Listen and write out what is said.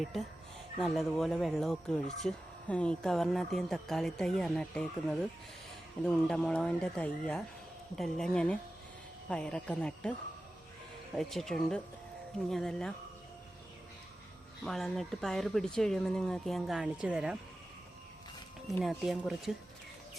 ഇട്ട് നല്ലതുപോലെ വെള്ളമൊക്കെ ഒഴിച്ച് ഈ കവറിനകത്ത് ഞാൻ തക്കാളി തൈയാണ് നട്ടേക്കുന്നത്. ഇത് ഉണ്ടമുളകിന്റെ തൈയാണ്. ഇതെല്ലാം ഞാൻ പയറൊക്കെ നട്ട് വെച്ചിട്ടുണ്ട്. ഇനി അതെല്ലാം വളർന്നിട്ട് പയർ പിടിച്ചു കഴിയുമ്പോൾ നിങ്ങൾക്ക് ഞാൻ കാണിച്ചു തരാം. ഇതിനകത്ത് ഞാൻ കുറച്ച്